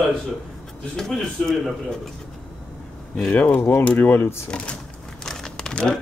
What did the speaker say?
Дальше. Ты же не будешь все время прятаться? Не, я возглавлю революцию. Да?